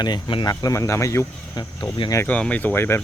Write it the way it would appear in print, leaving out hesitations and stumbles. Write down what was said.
นี่มันหนักแล้วมันทำให้ยุบนะถมยังไงก็ไม่สวยแบบ